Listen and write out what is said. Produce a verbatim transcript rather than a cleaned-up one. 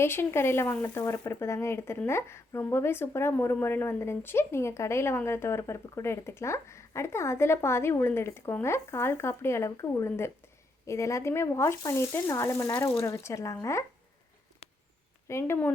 Ration கடையில் வாங்கின துவரப்பருப்பு தாங்க எடுத்திருந்தேன். ரொம்பவே சூப்பராக மொறு மொறுன்னு வந்துருந்துச்சு. நீங்கள் கடையில் வாங்குகிற துவரப்பருப்பு கூட எடுத்துக்கலாம். அடுத்து அதில் பாதி உளுந்து எடுத்துக்கோங்க. கால் காப்படி அளவுக்கு உளுந்து. இது எல்லாத்தையுமே வாஷ் பண்ணிவிட்டு நாலு மணி நேரம் ஊற வச்சிடலாங்க. ரெண்டு மூணு.